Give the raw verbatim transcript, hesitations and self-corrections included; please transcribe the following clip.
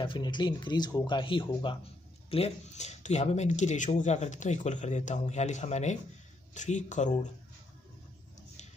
Definitely increase होगा ही होगा। Clear. तो यहाँ पे मैं इनकी रेशो को क्या कर देता हूँ, इक्वल कर देता हूँ। यहाँ लिखा मैंने थ्री करोड़।